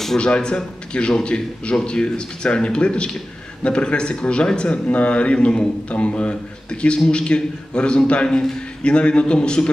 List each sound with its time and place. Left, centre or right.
0.2 s a man's voice: left